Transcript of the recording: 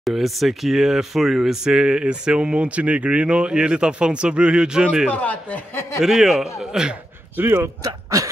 Esse aqui é for you, esse é um montenegrino e ele tá falando sobre o Rio de Janeiro. Rio, Rio, tá.